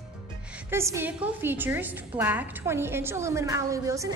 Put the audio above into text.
This vehicle features black 20-inch aluminum alloy wheels and